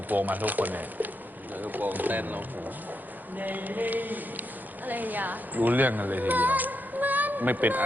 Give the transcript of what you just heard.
โปรงมาทุกคนเนี่ย เดี๋ยวกระโปรงเต้นแล้วโห อะไรอย่างเงี้ย รู้เรื่องกันเลยทีเดียว ไม่เป็น